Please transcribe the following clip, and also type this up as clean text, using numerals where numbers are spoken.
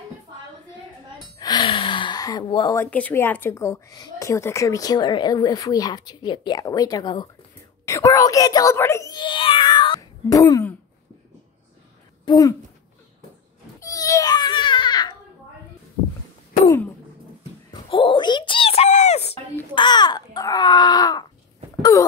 Well, I guess we have to go kill the Kirby Killer if we have to. Yeah, wait to go. We're all getting teleported. Yeah! Boom. Boom. Yeah! Boom. Holy Jesus! Ah! Ah!